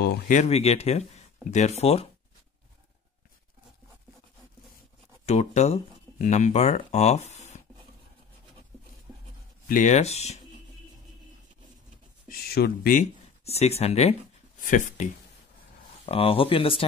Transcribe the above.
So here we get here, therefore total number of players should be 650. Hope you understand.